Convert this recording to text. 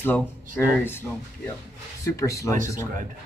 Slow, very slow. Yep, super slow. I subscribed.